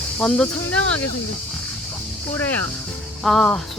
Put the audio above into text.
완전 청량하게 생겼어. 코레아. 아,